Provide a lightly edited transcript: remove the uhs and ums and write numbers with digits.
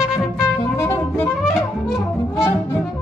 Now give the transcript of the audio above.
(no speech)